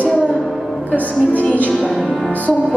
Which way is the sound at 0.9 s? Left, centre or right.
Left.